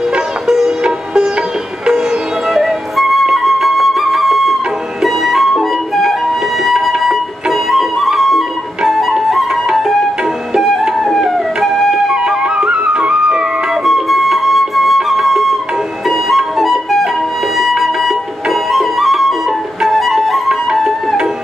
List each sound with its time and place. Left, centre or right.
0.1 s sitar: centre
2.4 s flute: centre
5.0 s music: centre
12.4 s music: centre
13.8 s flute: centre
16.1 s music: centre